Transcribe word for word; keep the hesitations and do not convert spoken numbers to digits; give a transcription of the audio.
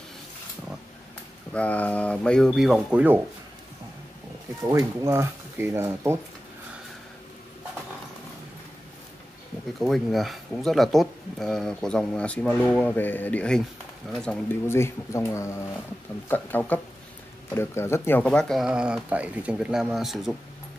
Đó. Và Mayer bi vòng cuối lỗ. Cái cấu hình cũng cực kỳ là tốt. Một cái cấu hình cũng rất là tốt của dòng Shimano về địa hình, đó là dòng Devoji, một dòng cận cao cấp và được rất nhiều các bác tại thị trường Việt Nam sử dụng.